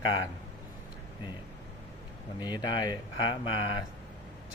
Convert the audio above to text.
การ นี่ วันนี้ได้พระมา